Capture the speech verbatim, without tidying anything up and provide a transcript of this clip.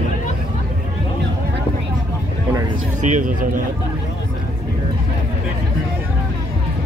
Wondering if he sees us or not.